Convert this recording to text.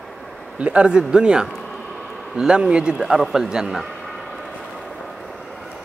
لأرض الدنيا لم يجد عرف الجنة.